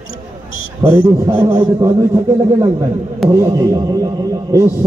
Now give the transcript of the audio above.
फरीदी साहब आए तो तुहानू ही छक्के लगन लग पे। जी इस।